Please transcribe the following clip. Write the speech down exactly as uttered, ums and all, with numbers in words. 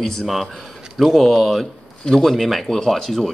一支吗？如果如果你没买过的话，其实我。